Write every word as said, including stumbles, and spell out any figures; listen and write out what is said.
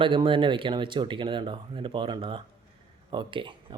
Gum തന്നെ വെക്കണം, വെച്ച് ഒട്ടിക്കണത് കണ്ടോ, അതിന്റെ പവർ ഉണ്ടോ? ഓക്കെ.